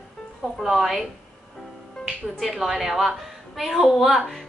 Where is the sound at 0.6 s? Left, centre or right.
Centre.